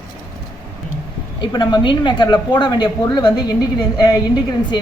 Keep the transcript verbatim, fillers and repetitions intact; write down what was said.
இப்போ நம்ம மீல் மேக்கரில் போட வேண்டிய பொருள் வந்து இண்டிகிரன் இண்டிகிரன்சி.